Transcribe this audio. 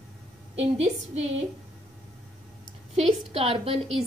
In this way, fixed carbon is